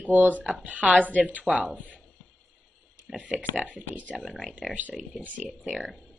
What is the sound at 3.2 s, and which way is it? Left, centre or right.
Speech, right.